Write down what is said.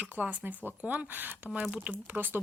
Класний флакон, там має бути просто.